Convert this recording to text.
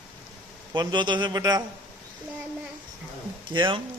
Phone જોતો છે બેટા? કેમ?